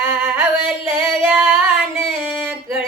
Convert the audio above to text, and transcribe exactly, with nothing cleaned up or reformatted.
वल्लव्यान.